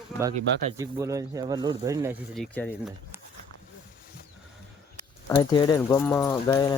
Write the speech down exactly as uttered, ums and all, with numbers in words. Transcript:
બાકી બાકા ચીક બોલવાની છે. હવે લોડ ભરી નાખી છે રિક્ષાની અંદર. અહીંથી હેડે ને ગામમાં ગાયના.